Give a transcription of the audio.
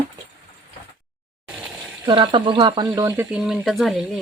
तर आता बघू आपण 2 ते 3 मिनटं झालेली.